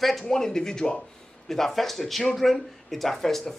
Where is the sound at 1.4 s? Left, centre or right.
Centre.